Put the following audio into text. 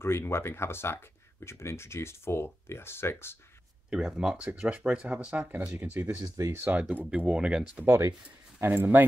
Green webbing haversack, which had been introduced for the S6. Here we have the Mark 6 respirator haversack, and as you can see, this is the side that would be worn against the body. And in the main